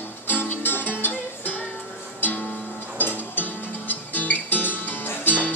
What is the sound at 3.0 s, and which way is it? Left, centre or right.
Music, left.